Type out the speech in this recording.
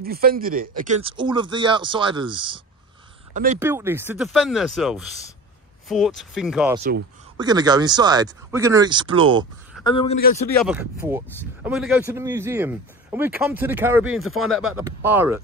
Defended it against all of the outsiders. And they built this to defend themselves. Fort Fincastle. We're going to go inside. We're going to explore. And then we're going to go to the other forts. And we're going to go to the museum. And we've come to the Caribbean to find out about the pirates.